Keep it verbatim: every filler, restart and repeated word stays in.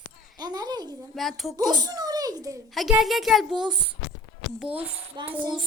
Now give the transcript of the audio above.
Ya nereye gidelim? Ben Tokyo. Boss'un oraya gidelim. Ha gel gel gel boss. Boss. Ben Toz.